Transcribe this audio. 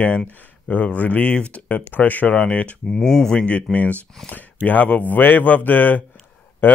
Again, relieved pressure on it, moving it means we have a wave of the